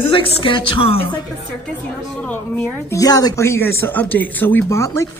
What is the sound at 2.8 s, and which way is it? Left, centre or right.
Speech, left.